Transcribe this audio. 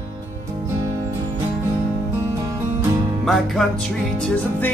My country, 'tis of thee.